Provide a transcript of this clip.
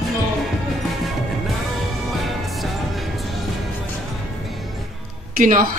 Günah.